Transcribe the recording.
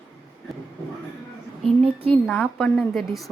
இன்றைக்கி நான் பண்ண இந்த டிஷ்.